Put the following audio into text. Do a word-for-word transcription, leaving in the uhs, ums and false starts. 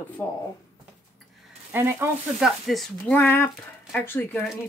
Fall. And I also got this wrap. Actually, gonna need